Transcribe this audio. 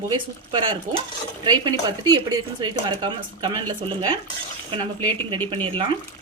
ரொம்பவே சூப்பராக இருக்கும். ட்ரை பண்ணி பார்த்துட்டு எப்படி இருக்குன்னு சொல்லிட்டு மறக்காமல் கமெண்ட்டில் சொல்லுங்கள். இப்போ நம்ம பிளேட்டிங் ரெடி பண்ணிடலாம்.